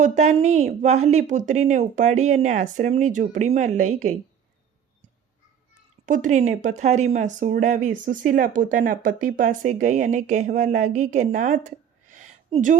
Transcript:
પોતાની વહાલી પુત્રીને ઉપાડી અને આશ્રમની ઝૂંપડીમાં લઈ ગઈ. પુત્રીને પથારીમાં સુવડાવી સુશીલા પોતાના પતિ પાસે ગઈ અને કહેવા લાગી કે નાથ, જુઓ.